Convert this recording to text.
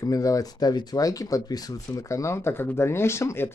Рекомендовать ставить лайки, подписываться на канал, так как в дальнейшем это